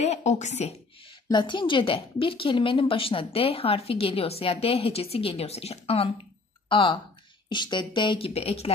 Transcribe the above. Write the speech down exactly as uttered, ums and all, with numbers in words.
Deoksi. Latince'de bir kelimenin başına D harfi geliyorsa ya D hecesi geliyorsa işte an, a, işte D gibi ekler.